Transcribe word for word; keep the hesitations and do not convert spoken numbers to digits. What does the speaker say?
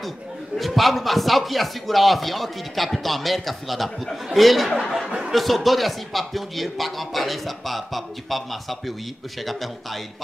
De Pablo Marçal que ia segurar o avião aqui de Capitão América, fila da puta. Ele, eu sou doido assim pra ter um dinheiro, pagar uma palestra pra, pra, de Pablo Marçal pra eu ir, eu chegar a perguntar a ele.